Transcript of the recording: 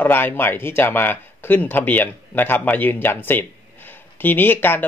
รายใหม่ที่จะมาขึ้นทะเบียนนะครับมายืนยันสิทธิ์ ทีนี้การ